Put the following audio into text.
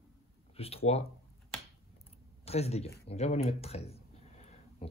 Plus 3, 13 dégâts. Donc là, on va lui mettre 13. Donc